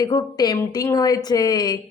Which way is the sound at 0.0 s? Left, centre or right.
Centre.